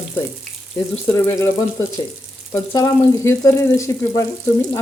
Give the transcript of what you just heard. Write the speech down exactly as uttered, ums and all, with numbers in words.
बनतंय, हे दुसरं वेगळं बनतंच आहे. पण चला मग, हे तरी रेसिपी बघा तुम्ही.